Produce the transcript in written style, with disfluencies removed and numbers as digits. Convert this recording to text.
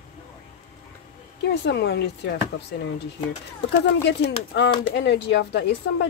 Give me some more on this Three of Cups energy here. Because I'm getting the energy of that. If somebody